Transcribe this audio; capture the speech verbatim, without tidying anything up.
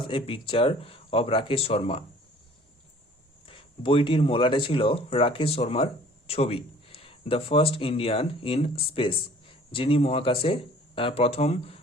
A picture of Rakesh Sharma. বইটির মলাটে ছিল রাকেশ শর্মার ছবি। The first Indian in space, যিনি মহাকাশে প্রথম।